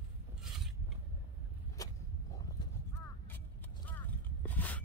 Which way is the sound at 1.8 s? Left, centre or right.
Centre.